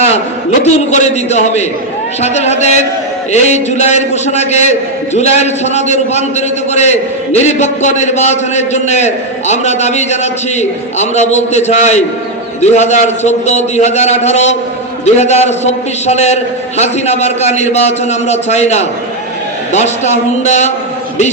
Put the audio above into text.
নতুন করে দিতে হবে। সাথে সাথে এই জুলাইয়ের ঘোষণাকে জুলাইয়ের সনদে রূপান্তরিত করে নিরপেক্ষ নির্বাচনের জন্য আমরা দাবি জানাচ্ছি। আমরা বলতে চাই, 2014, 2018, 2024 সালের হাসিনা মার্কা নির্বাচন আমরা চাই না। 10টা হুন্ডা, 20।